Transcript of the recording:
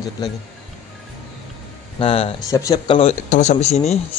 Lanjut lagi. Nah, siap-siap kalau sampai sini.